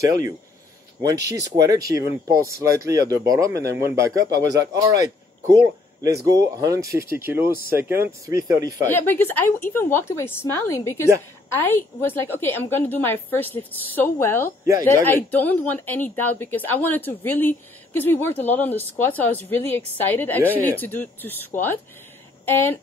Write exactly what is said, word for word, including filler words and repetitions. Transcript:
Tell you. When she squatted, she even paused slightly at the bottom and then went back up. I was like, all right, cool. Let's go one hundred fifty kilos, second, three thirty-five. Yeah, because I even walked away smiling because Yeah. I was like, okay, I'm gonna do my first lift so well that Yeah, exactly. I don't want any doubt, because I wanted to really, because we worked a lot on the squat, so I was really excited actually yeah. to do to squat. And